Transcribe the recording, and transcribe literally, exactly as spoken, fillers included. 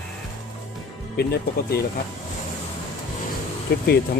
เป็นได้ปกติแล้วครับ ชุด feed ทำ